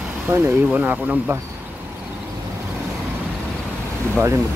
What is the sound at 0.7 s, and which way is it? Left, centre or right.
Speech, right.